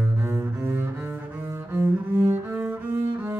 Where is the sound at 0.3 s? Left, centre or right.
Right.